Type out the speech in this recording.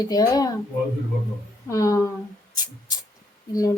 ಹಾಂ, ಇಲ್ಲಿ ನೋಡಿ.